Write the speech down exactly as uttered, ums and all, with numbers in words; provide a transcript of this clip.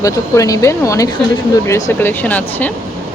যোগাযোগ করে নেবেন। অনেক সুন্দর সুন্দর ড্রেসের কালেকশন আছে।